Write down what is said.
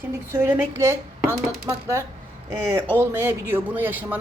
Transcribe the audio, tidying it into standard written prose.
Şimdi söylemekle, anlatmakla olmayabiliyor. Bunu yaşamanız.